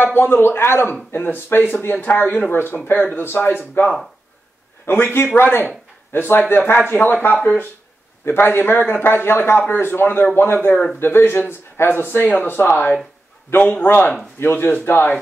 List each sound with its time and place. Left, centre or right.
0.0 s a man's voice: left
3.8 s a man's voice: left
8.3 s a man's voice: left
13.6 s speech: left
13.8 s a man's voice: left